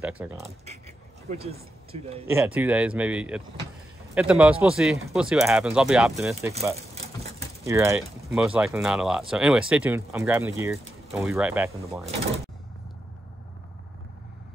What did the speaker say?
Ducks are gone. Which is 2 days. Yeah, 2 days maybe at the most. We'll see. We'll see what happens. I'll be optimistic, but you're right. Most likely not a lot. So anyway, stay tuned. I'm grabbing the gear and we'll be right back in the blind.